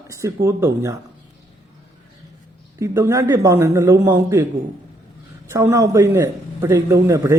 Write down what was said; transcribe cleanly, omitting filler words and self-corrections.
893ညဒီ3ည1ပေါင်းနဲ့နှလုံးပေါင်း1ကို6နောက်ပိတ်နဲ့ပရိတ်3နဲ့ပရိ